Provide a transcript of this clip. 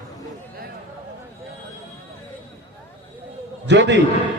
যদি।